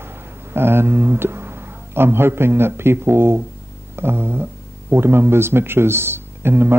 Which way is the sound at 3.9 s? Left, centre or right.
Right.